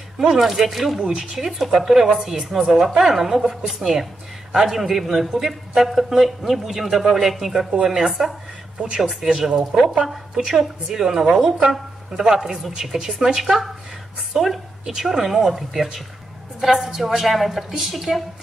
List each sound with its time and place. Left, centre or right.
0.4 s speech: centre
1.0 s speech: right
1.3 s speech: centre
8.7 s speech: right
9.1 s a woman's voice: centre